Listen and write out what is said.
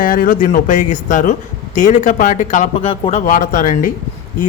తయారీలో దీన్ని ఉపయోగిస్తారు. తేలికపాటి కలపగా కూడా వాడతారండి. ఈ.